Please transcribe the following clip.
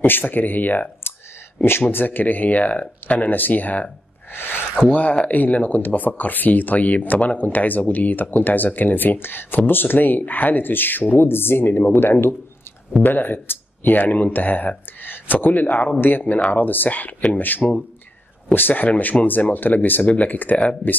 مش فاكر إيه هي، مش متذكر إيه هي، أنا ناسيها، هو إيه اللي أنا كنت بفكر فيه؟ طيب أنا كنت عايز أقول إيه؟ طب كنت عايز اتكلم فيه. فتبص تلاقي حاله الشرود الذهني اللي موجود عنده بلغت يعني منتهاها. فكل الاعراض ديت من أعراض السحر المشموم. والسحر المشموم زي ما قلت لك بيسبب لك اكتئاب.